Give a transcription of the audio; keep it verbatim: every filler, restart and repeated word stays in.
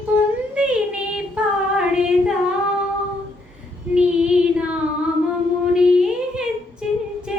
పొంది నే పాడేదా, నీ నామమునే హెచ్చించెదా.